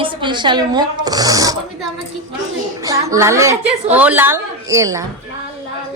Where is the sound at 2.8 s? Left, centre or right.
Centre.